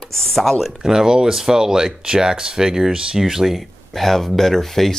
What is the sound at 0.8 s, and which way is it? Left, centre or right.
Speech, centre.